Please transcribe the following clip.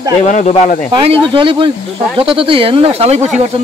त्यही भएर धुपालो त्यहाँ। पानीको जसले पनि जताततै हेर्नु न, सालै पछि गर्छन्।